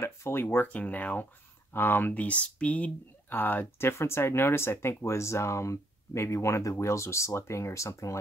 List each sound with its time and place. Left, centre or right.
0.0 s speech: left
0.7 s speech: left